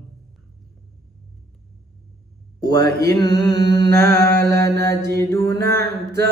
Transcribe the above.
Wa inna lanajidu na'ta.